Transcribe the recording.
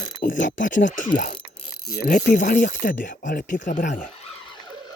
O, ja patrz na kija. Lepiej wali jak wtedy, ale piękne branie.